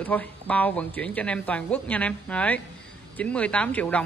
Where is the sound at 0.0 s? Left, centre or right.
Centre.